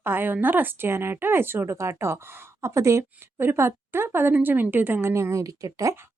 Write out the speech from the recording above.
ഒന്ന് റെസ്റ്റ് ചെയ്യാനായിട്ട് വെച്ച് കൊടുക്കാം കേട്ടോ. അപ്പോൾ ദേ ഒരു 10-15 മിനിറ്റ് ഇതങ്ങനെ അങ്ങ് ഇരിക്കട്ടെ.